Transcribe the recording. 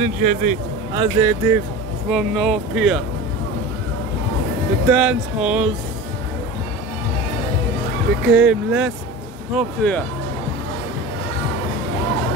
Jersey as they did from North Pier. The dance halls became less popular.